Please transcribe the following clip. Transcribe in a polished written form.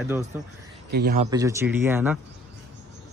दोस्तों कि यहाँ पे जो चिड़िया है ना।